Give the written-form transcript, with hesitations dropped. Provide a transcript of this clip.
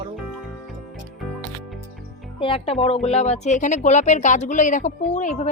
এই একটা বড় গোলাপ আছে। এখানে গোলাপের গাছগুলো এই দেখো পুরো এইভাবে।